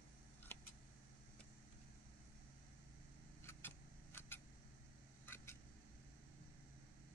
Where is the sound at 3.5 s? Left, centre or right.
Centre.